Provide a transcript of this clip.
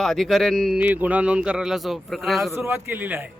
अधिकाऱ्यांनी गुन्हा नोंद करायला प्रक्रिया सुरुवात केलेली आहे.